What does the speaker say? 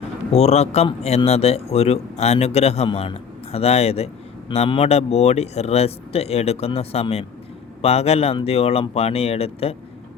ഉറക്കം എന്നത് ഒരു അനുഗ്രഹമാണ്. അതായത് നമ്മുടെ ബോഡി റെസ്റ്റ് എടുക്കുന്ന സമയം. പകലന്തിയോളം പണിയെടുത്ത്.